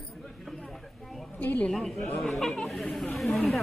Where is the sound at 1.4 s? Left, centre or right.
Left.